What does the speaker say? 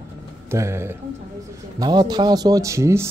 对。通常都是这样。然后他说，其实。